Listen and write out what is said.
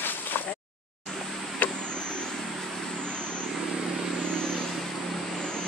(no speech)